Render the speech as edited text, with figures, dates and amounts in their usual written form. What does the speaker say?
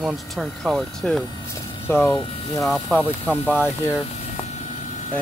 Ones turn color too. So, you know, I'll probably come by here.